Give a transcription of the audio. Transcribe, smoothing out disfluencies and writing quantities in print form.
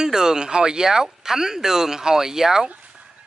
Đường Hồi giáo, Thánh đường Hồi giáo.